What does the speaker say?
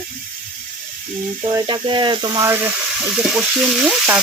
তো এটাকে তোমার এই যে কষিয়ে নিয়ে।